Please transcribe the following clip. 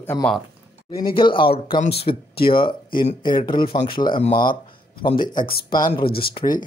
MR. Clinical outcomes with TEER in atrial functional MR from the EXPAND registry.